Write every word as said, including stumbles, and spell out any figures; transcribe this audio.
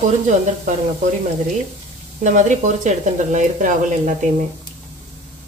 பொரிஞ்சு வந்துருக்கு பாருங்கள், பொரி மாதிரி. இந்த மாதிரி பொரிச்சு எடுத்துட்டுலாம் இருக்கிற அவல் எல்லாத்தையுமே.